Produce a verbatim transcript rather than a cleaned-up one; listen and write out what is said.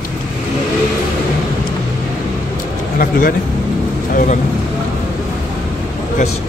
Enak juga nih sayurannya. Guys.